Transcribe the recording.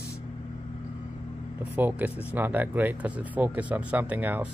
The focus is not that great because it's focused on something else.